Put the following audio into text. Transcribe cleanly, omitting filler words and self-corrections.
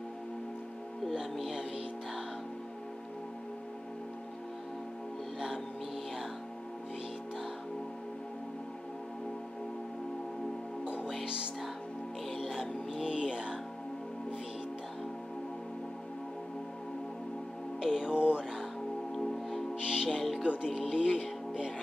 La mia vita. La mia vita. Questa è la mia vita. E ora scelgo di liberare.